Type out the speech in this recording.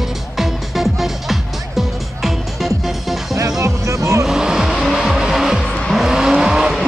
É logo, Jabu.